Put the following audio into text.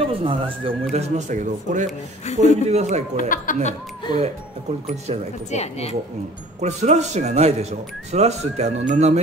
物の話で思い出しましたけど、これ見てください。これね、これこっちじゃない、ここ。こっちやね。ここ、うん。これスラッシュがないでしょ。スラッシュって斜め。